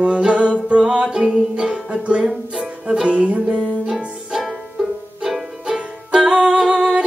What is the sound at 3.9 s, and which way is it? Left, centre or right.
Music, centre.